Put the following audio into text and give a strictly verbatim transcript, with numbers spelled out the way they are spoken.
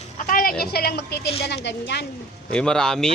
Akala niya siya lang magtitinda ng ganyan. Eh, marami.